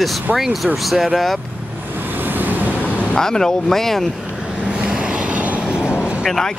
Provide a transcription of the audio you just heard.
The springs are set up. I'm an old man and I